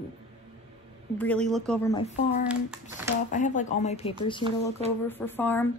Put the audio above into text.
Really look over my farm stuff. I have like all my papers here to look over for farm.